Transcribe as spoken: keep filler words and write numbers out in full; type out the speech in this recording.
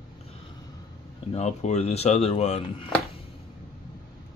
And I'll pour this other one.